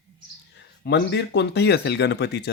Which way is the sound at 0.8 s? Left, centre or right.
Left.